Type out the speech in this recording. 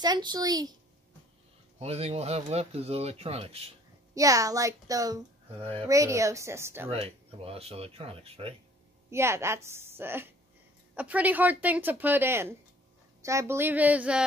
Essentially, only thing we'll have left is the electronics. Yeah, like the radio system. Right. Well, that's electronics, right? Yeah, that's a pretty hard thing to put in. Which I believe is.